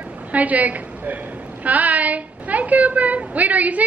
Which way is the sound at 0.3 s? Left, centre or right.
Right.